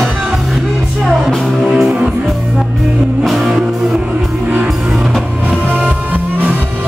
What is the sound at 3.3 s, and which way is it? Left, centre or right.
Music, centre.